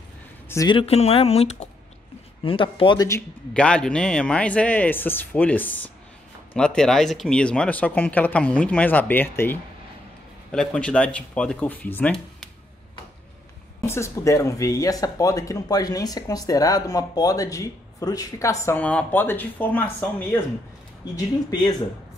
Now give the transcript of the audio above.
Vocês viram que não é muita poda de galho, né? É mais essas folhas laterais aqui mesmo. Olha só como que ela tá muito mais aberta aí. Olha a quantidade de poda que eu fiz, né? Como vocês puderam ver, e essa poda aqui não pode nem ser considerada uma poda de frutificação, é uma poda de formação mesmo e de limpeza.